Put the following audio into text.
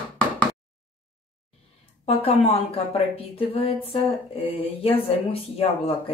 Пока манка пропитывается, я займусь яблоками.